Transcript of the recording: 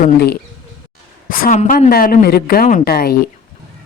సంబంధాలు మెరుగ్గా ఉంటాయి.